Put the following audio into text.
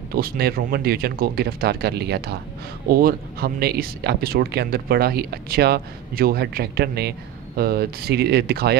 तो उसने रोमन देवचंद को गिरफ़्तार कर लिया था। और हमने इस एपिसोड के अंदर बड़ा ही अच्छा जो है डायरेक्टर ने दिखाया।